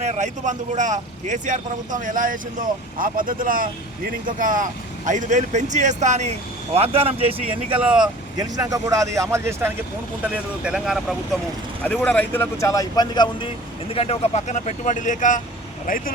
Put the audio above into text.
రైతు బంధు కూడా కేసీఆర్ ప్రభుత్వం ఎలా వేసిందో ఆ పద్ధతిలో నేను ఇంకొక 5,000 పెంచి వేస్తా అని వాగ్దానం చేసి ఎన్నికల్లో గెలిచినాక కూడా అది అమలు చేయడానికి పూనుకుంటలేదు తెలంగాణ ప్రభుత్వము. అది కూడా రైతులకు చాలా ఇబ్బందిగా ఉంది. ఎందుకంటే ఒక పక్కన పెట్టుబడి లేక రైతులు.